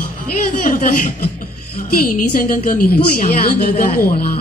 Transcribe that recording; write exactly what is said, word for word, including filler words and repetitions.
因为这个对电影名声跟歌名很像，不一样，就是你跟我啦。